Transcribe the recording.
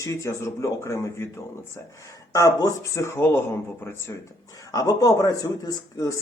Я зроблю окреме відео на це. Або з психологом попрацюйте, або попрацюйте з